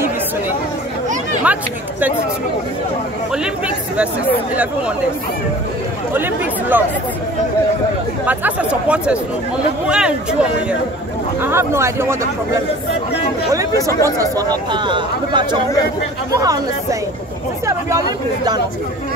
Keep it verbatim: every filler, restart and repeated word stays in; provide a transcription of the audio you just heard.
T V so ne match week thirty-two, Olympics versus Eleven Wonders. Olympics lost, but as a supporters no, ɔmo bo ɛndwo ɔmo yɛ. I have no idea what the problem is. Olympics supporters wɔ ha paa. Mepa kyɛw, mo ha no sɛn? Sisi a baabi Olympics da no.